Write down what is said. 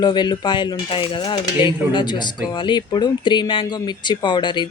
వెల్లుల్లిపాయలు ఉంటాయి కదా, అవి లేకుండా చూసుకోవాలి. ఇప్పుడు 3 మ్యాంగో మిర్చి పౌడర్.